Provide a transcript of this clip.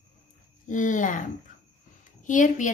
Lamp. Here we are